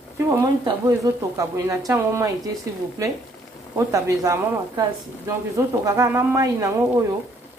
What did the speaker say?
Ti bomoni taba ezotoka boye, natia yango mai te, s'il vous plaît, po taba ezala mwa makasi. Donc ezotoka kaka na mai nango oyo.